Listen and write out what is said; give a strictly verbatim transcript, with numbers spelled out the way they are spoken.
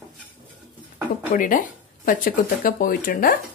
പൊടിയുടെ പച്ചക്കുത്തൊക്കെ പോയിട്ടുണ്ട്.